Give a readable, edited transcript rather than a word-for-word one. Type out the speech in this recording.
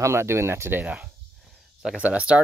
I'm not doing that today though. So like I said, I started.